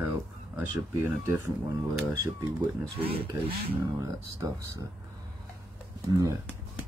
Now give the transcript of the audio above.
Help. I should be in a different one where I should be witness relocation and all that stuff, so yeah.